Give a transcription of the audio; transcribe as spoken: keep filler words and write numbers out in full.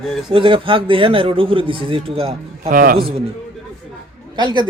ওই জায়গায় ফাঁক দিয়ে না রোড উপরে দিছে যে একটু ফাঁকটা বুঝবো নি কালকে।